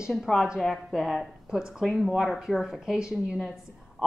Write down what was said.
Project that puts clean water purification units.